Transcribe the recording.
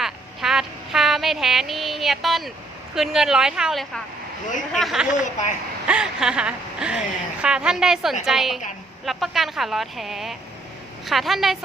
ถ้าไม่แท้นี่เฮียต้นคืนเงิน100 เท่าเลยค่ะ เฮ้ยเอ็งก็เวอร์ไปแหม ค่ะท่านใดสนใจ แต่ก็รับประกัน รับประกันค่ะล้อแท้ ค่ะท่านใด